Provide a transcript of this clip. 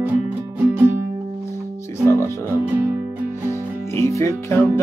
Sista versen här. If you come.